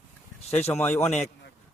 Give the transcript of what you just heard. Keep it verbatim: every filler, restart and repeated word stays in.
সেই সময় অনেক।